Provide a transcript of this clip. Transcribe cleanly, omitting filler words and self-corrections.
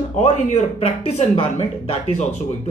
or in your practice environment, that is also going to